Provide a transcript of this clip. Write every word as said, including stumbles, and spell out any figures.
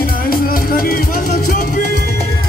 איזה רקדנים, יאללה ג'ובי!